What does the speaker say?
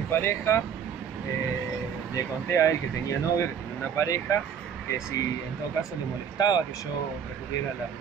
Pareja, le conté a él que tenía novio, que tenía una pareja, que si en todo caso le molestaba que yo recurriera a la